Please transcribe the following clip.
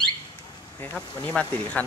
โอเคครับ วันนี้มาติดอีกคัน